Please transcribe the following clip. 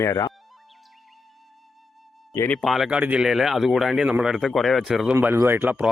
തരാം. ഇനി പാലക്കാട് ജില്ലയിൽ അതുകൂടാണ്ട് നമ്മുടെ അടുത്ത് കുറേ ചെറുതും വലുതുമായിട്ടുള്ള.